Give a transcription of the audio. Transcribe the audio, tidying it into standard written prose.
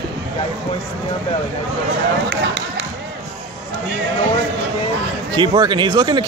You got your points in the belly. Now you go down. Knees north, knee in. Keep working. He's looking to